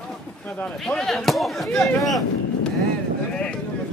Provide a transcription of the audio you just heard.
Kom igen, Danne. Ta den!